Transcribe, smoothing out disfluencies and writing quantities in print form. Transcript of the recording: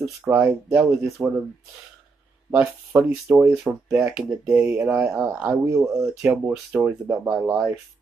Subscribe. That was just one of my funny stories from back in the day, and I will tell more stories about my life.